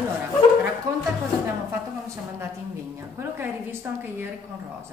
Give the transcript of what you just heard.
Allora, racconta cosa abbiamo fatto quando siamo andati in vigna, quello che hai rivisto anche ieri con Rosa.